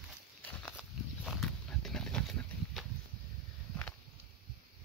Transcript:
Mati, mati, mati, mati.